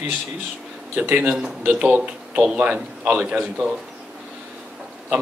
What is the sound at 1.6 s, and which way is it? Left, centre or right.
Speech, right.